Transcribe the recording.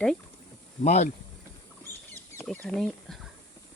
Mile. এখানেই।